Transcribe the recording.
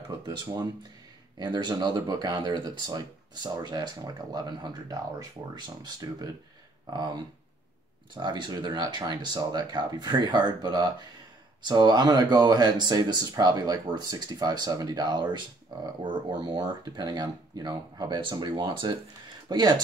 Put this one. And there's another book on there that's like the seller's asking like $1,100 for it or something stupid. So obviously they're not trying to sell that copy very hard, but so I'm going to go ahead and say this is probably like worth $65, $70 or more, depending on, you know, how bad somebody wants it. But yeah,